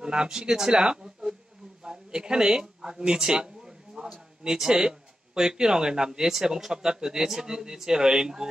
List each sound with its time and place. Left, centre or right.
0.0 s speech: centre